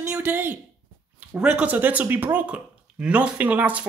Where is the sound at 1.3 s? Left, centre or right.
Centre.